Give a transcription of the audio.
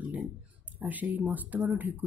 আর সেই মস্ত বড় ঢেকুর।